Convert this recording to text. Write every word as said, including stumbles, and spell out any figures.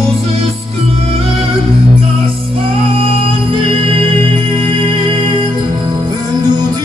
Großes Glück, das waren wir. Wenn du